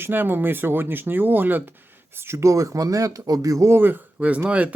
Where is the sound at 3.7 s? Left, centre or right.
Right.